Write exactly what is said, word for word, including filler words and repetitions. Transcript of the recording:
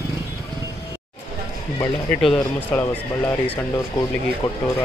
Ballari to Dharmasthala bus Ballari, Sandur, Kudligi, Kottur.